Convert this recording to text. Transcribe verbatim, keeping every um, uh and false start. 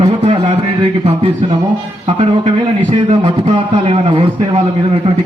ప్రభుత్వ ల్యాబొరేటరీకి పంపిస్తున్నాము. అక్కడ ఒకవేళ నిషేధ మత్తు పదార్థాలు ఏమైనా వస్తే వాళ్ళ మీద ఉన్నటువంటి.